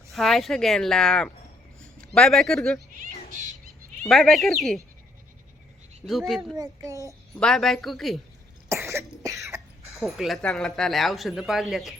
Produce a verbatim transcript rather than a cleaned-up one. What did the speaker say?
हाय सगळ्यांना, bye bye कर ग, बाय बाय कर की. झोपीत बाय बाय कर की. खोकला चांगला चालाय, औषधं पाजल्यात.